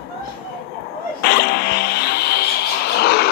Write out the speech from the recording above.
(no speech)